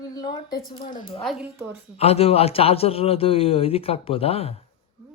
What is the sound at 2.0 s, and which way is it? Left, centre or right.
A man's voice, left.